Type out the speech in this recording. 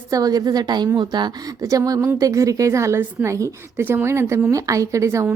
वगैरे त्याचा टाईम होता, त्याच्यामुळे मग ते घरी काही झालंच नाही. त्याच्यामुळे नंतर मग मी आईकडे जाऊन.